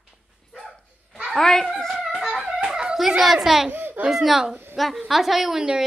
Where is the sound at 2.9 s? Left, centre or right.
Centre.